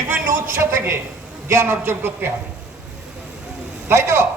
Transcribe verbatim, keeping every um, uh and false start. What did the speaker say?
বিভিন্ন উৎস থেকে জ্ঞান অর্জন করতে হবে, তাই তো?